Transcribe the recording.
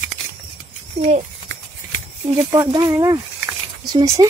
ये जो पौधा है ना, उसमें से।